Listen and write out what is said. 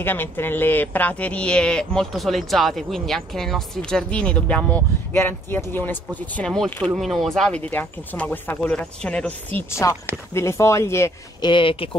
Praticamente nelle praterie molto soleggiate, quindi anche nei nostri giardini dobbiamo garantirgli un'esposizione molto luminosa. Vedete anche insomma questa colorazione rossiccia delle foglie che